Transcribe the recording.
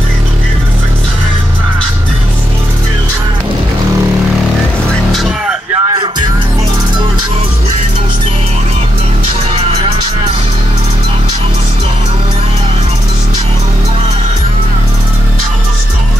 Please don't get us excited. We don't smoke and lie. Stay quiet. If you fuck with us, we gon' start up a riot. I'ma start a riot. I'ma start a riot. I'ma start.